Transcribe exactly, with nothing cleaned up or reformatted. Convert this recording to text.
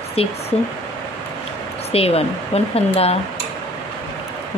Six seven, one फंदा।